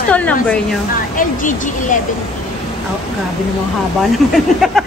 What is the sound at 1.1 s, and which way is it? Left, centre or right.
Speech, left.